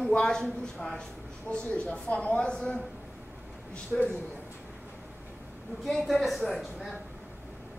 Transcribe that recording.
Linguagem dos rastros, ou seja, a famosa estrelinha. E o que é interessante, né?